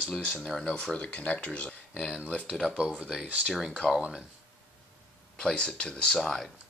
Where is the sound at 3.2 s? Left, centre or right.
Right.